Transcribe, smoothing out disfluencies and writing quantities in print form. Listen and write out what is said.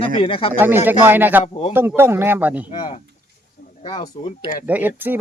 พี่นะครับ ทางนี้จักหน่อยนะครับ ผม ตรงๆแน่บัดนี้ 908 เดี๋ยว FC